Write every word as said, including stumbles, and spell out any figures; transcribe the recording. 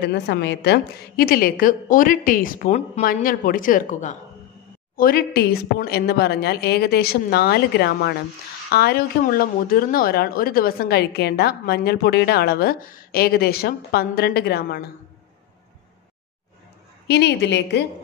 വരുന്ന സമയത്ത് ഇതിലേക്ക് ഒരു ടീസ്പൂൺ മഞ്ഞൾപ്പൊടി ചേർക്കുക. ഒരു ടീസ്പൂൺ എന്ന് പറഞ്ഞാൽ ഏകദേശം നാല് ഗ്രാമാണ്. ആരോഗ്യമുള്ള മുതിർന്ന ഒരാൾ ഒരു ദിവസം കഴിക്കേണ്ട മഞ്ഞൾപ്പൊടിയുടെ അളവ് ഏകദേശം പന്ത്രണ്ട് ഗ്രാമാണ്. ഇനി ഇതിലേക്ക്